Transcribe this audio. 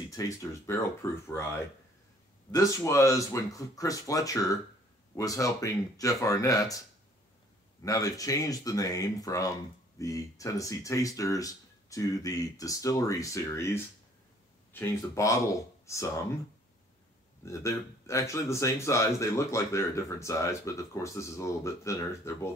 Tasters Barrel Proof Rye. This was when Chris Fletcher was helping Jeff Arnett. Now they've changed the name from the Tennessee Tasters to the Distillery Series. Changed the bottle some. They're actually the same size. They look like they're a different size, but of course this is a little bit thinner. They're both